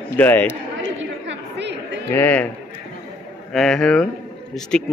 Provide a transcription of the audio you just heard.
Dai. Yeah. Stick.